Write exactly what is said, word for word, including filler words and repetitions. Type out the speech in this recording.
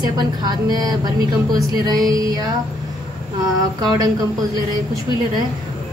अपन खाद में vermi compost ले रहे हैं या cow dung compost ले रहे हैं, कुछ भी ले रहे हैं।